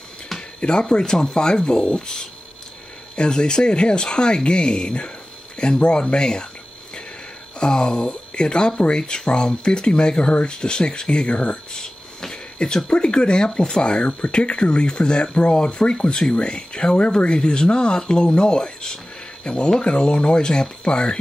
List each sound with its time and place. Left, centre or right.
0.6 s speech: left
3.2 s speech: left
7.5 s speech: left
11.2 s speech: left
11.7 s a sound: centre
12.5 s speech: left
19.4 s speech: left